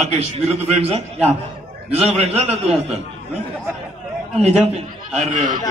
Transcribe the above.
రాకేష్, మీరు ఫ్రెండ్సా? యా. నిజంగా ఫ్రెండ్సా లేకపోతే? నిజం. అరే.